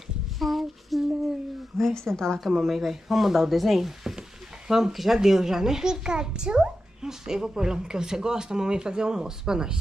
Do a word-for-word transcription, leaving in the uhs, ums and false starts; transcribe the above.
Vai sentar lá com a mamãe, vai. Vamos mudar o desenho? Vamos, que já deu já, né? Pikachu? Não sei, vou pôr lá um que você gosta, a mamãe fazer almoço pra nós.